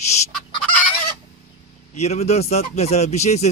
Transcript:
24 saat mesela bir şey.